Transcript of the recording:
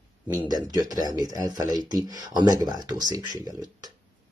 Minden gyötrelmét elfelejti a megváltó szépség előtt.